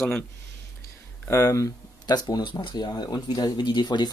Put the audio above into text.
Sondern das Bonusmaterial und wie die DVD.